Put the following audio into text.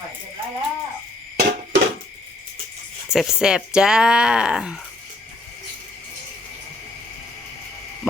แซ่บๆ จ้า